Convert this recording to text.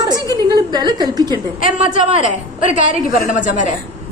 നിങ്ങൾ ബല കൽപ്പിക്കണ്ടേ? മച്ചമാരെ, ഒരു കാര്യം പറയണ മച്ചമാരെ.